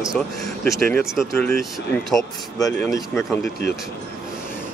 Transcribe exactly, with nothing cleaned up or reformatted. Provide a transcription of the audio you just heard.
So. Die stehen jetzt natürlich im Topf, weil er nicht mehr kandidiert.